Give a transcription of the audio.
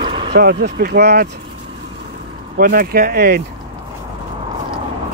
So I'll just be glad when I get in.